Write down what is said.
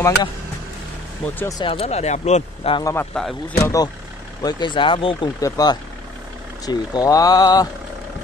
Bác nhá. Một chiếc xe rất là đẹp luôn, đang có mặt tại Vũ Duy Ô Tô với cái giá vô cùng tuyệt vời. Chỉ có.